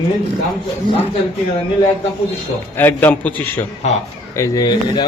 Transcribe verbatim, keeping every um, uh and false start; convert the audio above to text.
দাম দাম চাইলে তিন হাজার, নিলে একদম পঁচিশশো। একদম পঁচিশশো। হ্যাঁ। এই যে এটা।